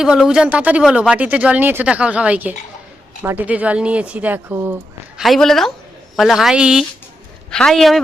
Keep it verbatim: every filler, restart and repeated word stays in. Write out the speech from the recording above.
বলো উজান, তাড়াতাড়ি বলো, বাটিতে জল নিয়েছো, দেখাও সবাইকে। বাটিতে জল নিয়েছি দেখো। হাই বলে দাও, বলো হাই হাই। আমি।